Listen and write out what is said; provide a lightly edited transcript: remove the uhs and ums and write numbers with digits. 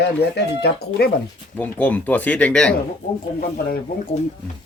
เหลือแต่สิจับคู่ได้บัดนี้ วงกลมตัวสีแดง เออวงกลมกันไปเลยวงกลม